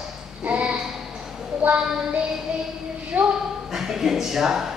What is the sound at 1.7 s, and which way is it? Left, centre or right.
Speech, right.